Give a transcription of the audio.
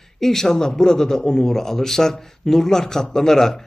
İnşallah burada da o nuru alırsak nurlar katlanarak.